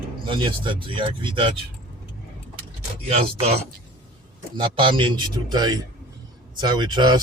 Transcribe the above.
No niestety, jak widać, jazda na pamięć tutaj cały czas.